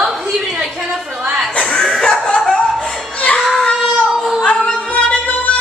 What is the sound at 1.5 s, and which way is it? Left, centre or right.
Music, centre.